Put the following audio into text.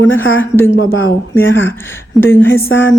นะคะ ดึงเบาๆเนี่ยค่ะ ดึงให้สั้น